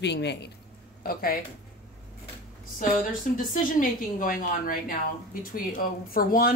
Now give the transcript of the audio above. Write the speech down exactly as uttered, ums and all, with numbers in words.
Being made. Okay. So there's some decision making going on right now between, uh, for one.